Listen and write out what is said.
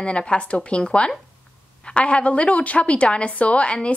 And then a pastel pink one. I have a little chubby dinosaur, and this